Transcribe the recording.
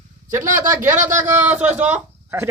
કેટલા હતા? ઘેર હતા કે સો સો?